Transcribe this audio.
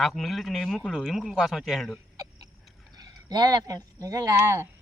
నాకు మిగిలిన ఎముకలు కోసం వచ్చేసాడు. లేదా ఫ్రెండ్స్, నిజంగా.